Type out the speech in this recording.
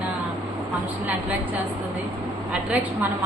మనుషుల్ని అట్రాక్ట్ చేస్తుంది. అట్రాక్ట్ మన.